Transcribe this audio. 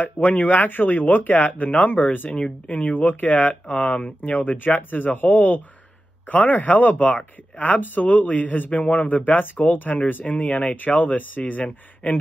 When you actually look at the numbers and you look at the Jets as a whole, Connor Hellebuyck absolutely has been one of the best goaltenders in the NHL this season. And